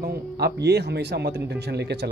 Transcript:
हूँ, आप ये हमेशा मत इंटेंशन लेके चला।